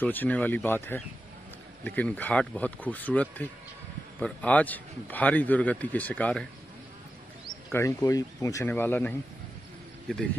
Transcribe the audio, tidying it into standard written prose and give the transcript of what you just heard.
सोचने वाली बात है, लेकिन घाट बहुत खूबसूरत थी, पर आज भारी दुर्गति के शिकार है, कहीं कोई पूछने वाला नहीं। ये देखिए।